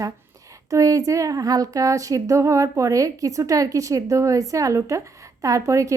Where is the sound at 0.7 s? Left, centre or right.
Right.